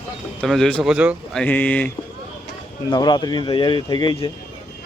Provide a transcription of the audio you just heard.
તમે જોઈ શકો છો, અહીં નવરાત્રિની તૈયારી થઈ ગઈ છે.